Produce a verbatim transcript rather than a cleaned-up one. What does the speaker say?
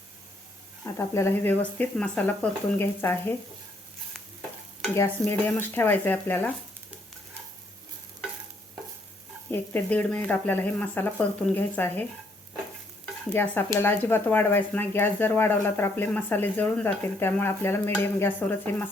आता आपल्याला हे व्यवस्थित मसाला परतून घ्यायचा आहे. गॅस मिडियमच ठेवायचा आहे आपल्याला. एक ते दीड मिनिट आपल्याला हे मसाला परतून घ्यायचा आहे. गॅस आपल्याला अजिबात वाढवायचा नाही. गॅस जर वाढवला तर आपले मसाले जळून जातील, त्यामुळे आपल्याला मीडियम गॅसवरच हे मसाले.